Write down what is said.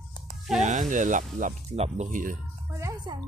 行就立立立落去。我在想。